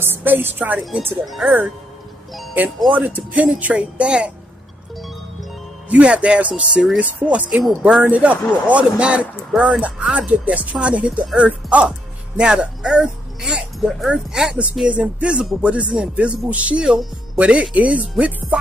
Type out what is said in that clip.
Space try to enter the earth, in order to penetrate that, you have to have some serious force. It will burn it up. It will automatically burn the object that's trying to hit the earth up. Now, the earth atmosphere is invisible, but it's an invisible shield, but it is with fire.